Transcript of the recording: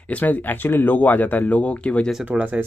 इसमें एक्चुअली लोगो आ जाता है, लोगो की वजह से थोड़ा सा।